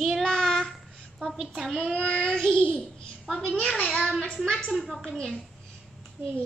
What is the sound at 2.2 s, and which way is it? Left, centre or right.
Speech, centre.